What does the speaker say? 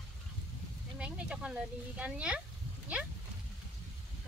Lấy bánh đây cho con lợn đi ăn nhá. Nhá.